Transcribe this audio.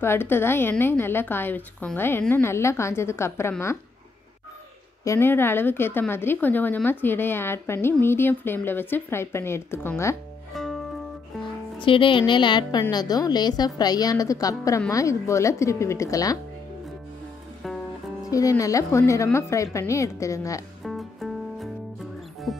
இப்போ அடுத்ததாக எண்ணெயை நல்லா காய வச்சுக்கோங்க. எண்ணெய் நல்லா காஞ்சதுக்கு அப்புறமா எண்ணெயோட அளவுக்கு ஏற்ற மாதிரி கொஞ்சம் கொஞ்சமாக சீடையை ஆட் பண்ணி மீடியம் ஃப்ளேமில் வச்சு ஃப்ரை பண்ணி எடுத்துக்கோங்க. சீடை எண்ணெயில் ஆட் பண்ணதும் லேசாக ஃப்ரை ஆனதுக்கு அப்புறமா இது போல் திருப்பி விட்டுக்கலாம். சீடை நல்லா பொன்னிறமாக ஃப்ரை பண்ணி எடுத்துடுங்க.